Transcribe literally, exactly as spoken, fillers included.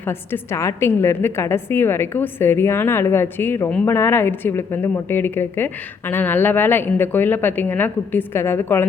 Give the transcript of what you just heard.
First ஸ்டார்டிங்லேருந்து கடைசி வரைக்கும் சரியான அழுகாச்சி. ரொம்ப நேரம் ஆயிடுச்சு இவளுக்கு வந்து மொட்டை அடிக்கிறதுக்கு. ஆனால் நல்ல வேளை இந்த கோயிலில் பார்த்தீங்கன்னா குட்டீஸ்க்கு, அதாவது குழந்தை.